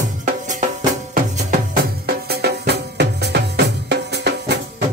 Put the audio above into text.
(no speech)